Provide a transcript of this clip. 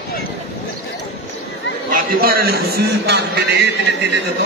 واعتبارا لخصوص بعض البنايات التي لا.